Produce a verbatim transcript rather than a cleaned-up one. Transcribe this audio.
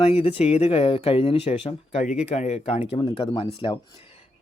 ഇത് ചെയ്ത് കഴിഞ്ഞതിന് ശേഷം കഴുകി കാണിക്കുമ്പോൾ നിങ്ങൾക്കത് മനസ്സിലാവും.